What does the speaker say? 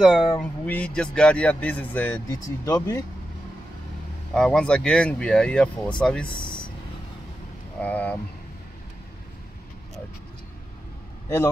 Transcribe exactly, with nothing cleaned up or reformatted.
Um, we just got here. This is a D T W. Uh, once again, we are here for service. Um, hello.